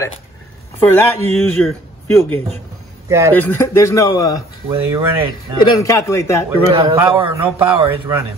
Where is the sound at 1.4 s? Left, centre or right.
Centre.